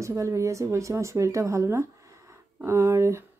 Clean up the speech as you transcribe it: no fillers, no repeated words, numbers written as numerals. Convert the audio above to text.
সকাল বেরিয়েছে, বলছে আমার শরীরটা ভালো না। আর।